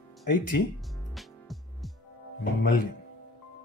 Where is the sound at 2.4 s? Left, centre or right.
Left.